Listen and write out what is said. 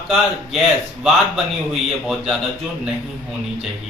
आपका गैस वात बनी हुई है बहुत ज्यादा, जो नहीं होनी चाहिए।